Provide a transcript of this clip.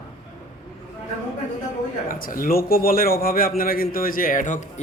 এটা মুভমেন্ট হতে হবে ওই জায়গা। আচ্ছা, লোকবলের অভাবে আপনারা কিন্তু ওই যে অ্যাডহক।